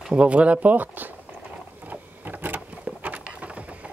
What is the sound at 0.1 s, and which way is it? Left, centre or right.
Speech, right.